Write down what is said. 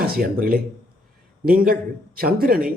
ராசி அன்பர்களே, நீங்கள் சந்திரனை